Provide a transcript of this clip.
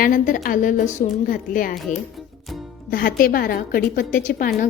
त्यानंतर आलं लसूण घातले आहे. 10 ते 12 कढीपत्त्याचे पानं.